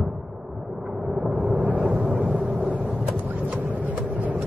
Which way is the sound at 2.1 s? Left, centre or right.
Right.